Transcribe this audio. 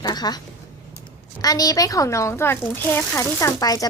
นะคะ อันนี้เป็นของน้องจากกรุงเทพค่ะที่สั่งไปจะ